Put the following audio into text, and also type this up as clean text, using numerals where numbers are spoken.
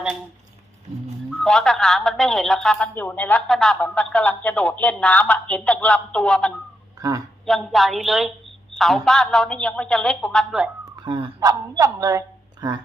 หนึ่ง อืม หัวกับหางมันไม่เห็นแล้วค่ะมันอยู่ในลักษณะเหมือนมันกำลังจะโดดเล่นน้ำอ่ะเห็นแต่ลำตัวมัน ค่ะ ยังใหญ่เลยเสาบ้านเรานี่ยังไม่จะเล็กกว่ามันด้วย ค่ะ ดำเยี่ยมเลย ค่ะ